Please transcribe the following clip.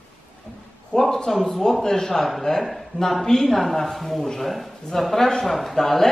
Chłopcom złote żagle napina na chmurze, zaprasza w dalekie.